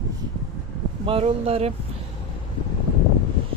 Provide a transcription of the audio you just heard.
Marullarım.